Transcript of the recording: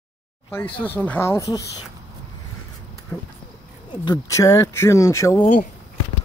Places and houses. The church in Chilwell.